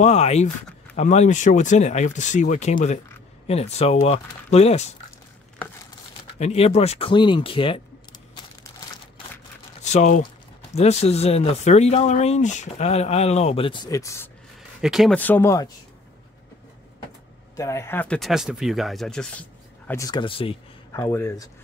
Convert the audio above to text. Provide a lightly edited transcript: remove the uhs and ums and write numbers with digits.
5. I'm not even sure what's in it. I have to see what came with it in it. So look at this. An airbrush cleaning kit. So this is in the $30 range. I don't know, but it came with so much that I have to test it for you guys. I just got to see how it is.